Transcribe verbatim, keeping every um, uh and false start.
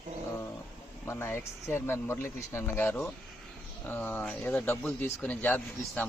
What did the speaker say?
ఆ, మన X chairman మురళీకృష్ణన్న గారు ఆ, ఏదో డబ్బులు తీసుకుని జాబ్ ఇప్పిస్తాము.